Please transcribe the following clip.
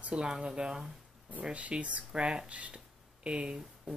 Too long ago, where she scratched a